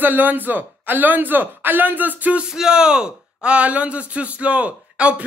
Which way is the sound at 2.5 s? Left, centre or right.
Centre.